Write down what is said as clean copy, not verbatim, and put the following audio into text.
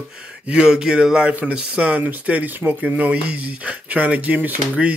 You'll get a light from the sun. I'm steady smoking no easy, trying to give me some grease.